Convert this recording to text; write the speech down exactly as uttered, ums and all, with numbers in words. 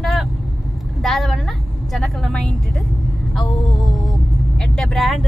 ದಾದ ಬಣ್ಣ ಜನಕಲ ಮೈಂಡ್ ಅವು ಎಡ್ಡೆ ಬ್ರ್ಯಾಂಡ್.